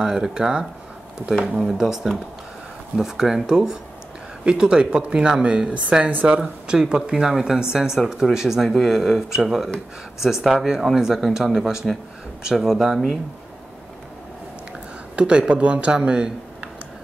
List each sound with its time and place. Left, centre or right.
0.0 s speech: centre
15.1 s speech: right